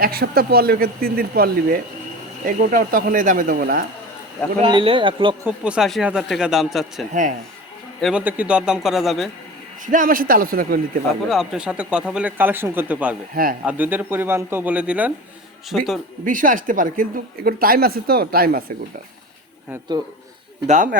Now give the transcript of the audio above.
এক সপ্তাহ পর নেবে, 3 দিন পর নিবে, এই গোটা তখন এই দামে দেবো না। এখন নিলে 1,85,000 টাকা দাম চাচ্ছেন। হ্যাঁ। এর মধ্যে কি দরদাম করা যাবে? সেটা আমার সাথে আলোচনা করে নিতে পারবে। তারপরে আপনার সাথে কথা বলে কালেকশন করতে পারবে। হ্যাঁ। আর দুধের পরিমাণ তো বলে দিলেন 70 20 আসতে পারে, কিন্তু এগুলো টাইম আছে তো, টাইম আছে গোটার। হ্যাঁ, তো দাম।